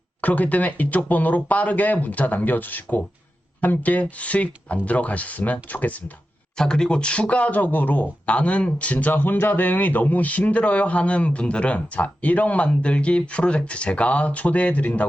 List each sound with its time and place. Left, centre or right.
0.2 s a man's voice: left
6.6 s a man's voice: centre; by 8.1 s left
8.3 s a man's voice: left